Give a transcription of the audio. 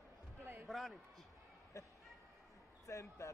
Play. Brani. Centar.